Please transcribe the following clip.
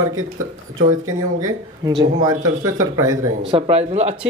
की चॉइस के नहीं होंगे, वो हमारी तरफ से सरप्राइज रहेंगे। सरप्राइज मतलब अच्छी।